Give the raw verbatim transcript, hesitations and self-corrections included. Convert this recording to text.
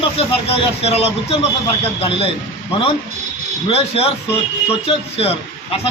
बसल्यासारखं या शहराला बुच्चन बसल्यासारखं झालेलं आहे. म्हणून धुळे शहर स्व स्वच्छ शहर असा.